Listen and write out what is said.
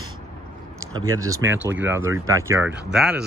that we had to dismantle to get out of their backyard. That is